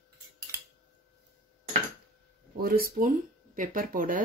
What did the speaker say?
1 spoon pepper powder.